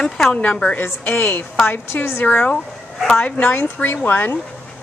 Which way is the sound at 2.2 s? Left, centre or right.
Left.